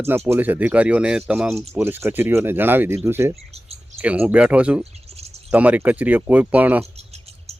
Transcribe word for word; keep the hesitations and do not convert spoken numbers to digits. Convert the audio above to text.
Police અધિકારીઓને, તમામ police કચેરીઓને જણાવી દીધું છે કે હું બેઠો છું, તમારી કચેરીએ કોઈ પણ.